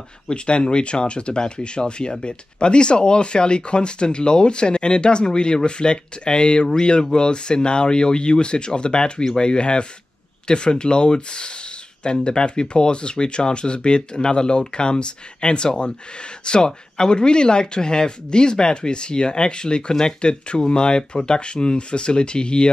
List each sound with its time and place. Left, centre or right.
0.3 s speech: left